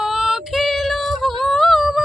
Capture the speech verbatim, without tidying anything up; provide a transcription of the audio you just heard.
অখিল।